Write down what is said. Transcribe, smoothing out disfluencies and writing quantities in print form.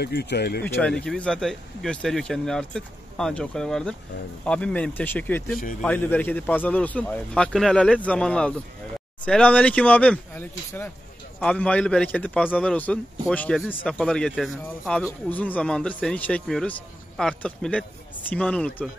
3 aylık. 3 aylık gibi zaten gösteriyor kendini artık. Anca o kadar vardır. Aynen. Abim benim, teşekkür ettim. Şey değil. Hayırlı bereketli pazarlar olsun. Hayırlı Hakkını helal et, zamanını aldım. Selamünaleyküm abim. Aleykümselam. Abim hayırlı bereketli pazarlar olsun. Hoş geldin, sefalar getirdin. Abi uzun zamandır seni çekmiyoruz. Artık millet Siman'ı unuttu.